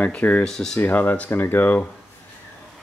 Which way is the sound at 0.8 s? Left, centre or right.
Left.